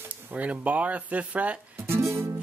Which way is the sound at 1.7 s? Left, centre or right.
Right.